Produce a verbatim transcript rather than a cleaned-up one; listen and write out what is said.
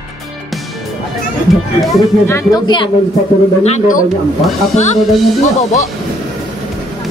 Terus Ngantuk ya? Main sepatu rodanya Ngantuk. Rodanya empat, apa yang rodanya dua? Mau bobo?